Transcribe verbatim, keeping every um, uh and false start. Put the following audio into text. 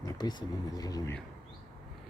Написано, незрозуміло.